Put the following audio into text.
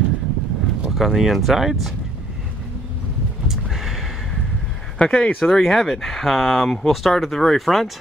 Look on the insides. Okay, so there you have it. We'll start at the very front.